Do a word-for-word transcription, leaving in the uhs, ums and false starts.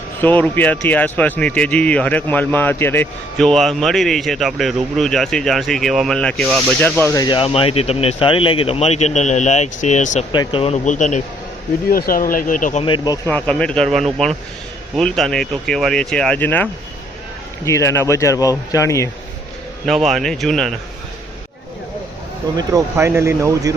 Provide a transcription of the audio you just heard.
સો રૂપિયાથી આસપાસની તેજી હરેક માલમાં અત્યારે જોવા મળી રહી છે. તો આપણે રૂબરૂ જાસી જાણસી કેવા માલના કેવા બજાર ભાવ થાય છે. આ માહિતી તમને સારી લાગી તો અમારી ચેનલને like, share, subscribe કરવાનું ભૂલતા નહીં. વિડીયો સારો લાગ્યો હોય તો કમેન્ટ બોક્સમાં કમેન્ટ કરવાનું પણ ભૂલતા નહીં. તો કેવા રહે છે આજના જીરાના બજાર ભાવ, જાણીએ નવા અને જૂનાના. તો મિત્રો, ફાઇનલી નવું જીરું.